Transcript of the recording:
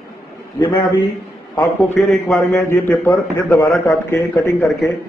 ये मैं अभी आपको फिर एक बार में ये पेपर फिर दोबारा काट के कटिंग करके।